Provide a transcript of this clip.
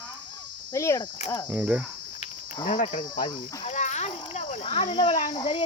வெளியே கிடக்கா? இந்த. என்னடா கிடக்கு பாதி? ஆள் இல்லை. சரி.